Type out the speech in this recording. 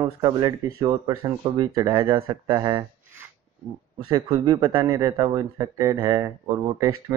उसका ब्लड किसी और पर्सन को भी चढ़ाया जा सकता है। उसे खुद भी पता नहीं रहता वो इन्फेक्टेड है और वो टेस्ट में।